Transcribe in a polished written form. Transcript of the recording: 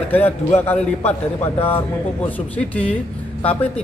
Harganya dua kali lipat daripada pupuk subsidi, tapi.